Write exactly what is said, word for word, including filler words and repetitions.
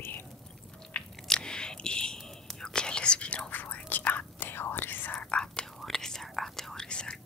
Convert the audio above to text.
E o que eles viram foi que aterrorizar, aterrorizar, aterrorizar.